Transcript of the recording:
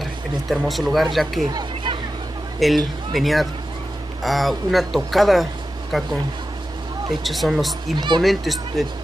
En este hermoso lugar, ya que él venía a una tocada acá con, de hecho son los imponentes.